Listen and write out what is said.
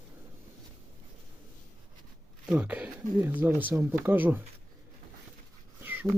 Так, і зараз я вам покажу, що.